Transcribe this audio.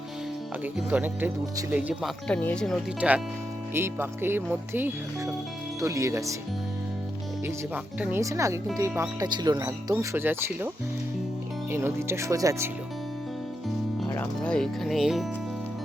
আগে কিন্তু অনেকটাই দূর ছিল। এই যে বাঁকটা নিয়েছে নদীটা, এই বাঁকের মধ্যেই সব তলিয়ে গেছে। এই যে বাঁকটা নিয়েছে না, আগে কিন্তু এই বাঁকটা ছিল না, একদম সোজা ছিল, এই নদীটা সোজা ছিল। আর আমরা এখানে এই